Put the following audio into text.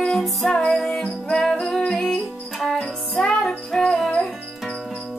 In silent reverie, I said a prayer.